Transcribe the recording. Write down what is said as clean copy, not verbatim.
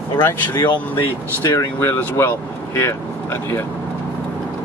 are actually on the steering wheel as well, here and here.